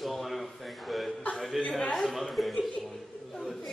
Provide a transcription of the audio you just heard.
Stolen, I don't think, but I did have some other mango stolen. It was really.